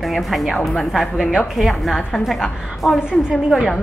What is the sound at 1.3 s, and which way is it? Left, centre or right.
Speech, centre.